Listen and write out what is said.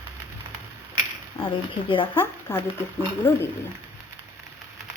আর ওই ভেজে রাখা কাজু কিশমিশগুলো দিয়ে দিলাম।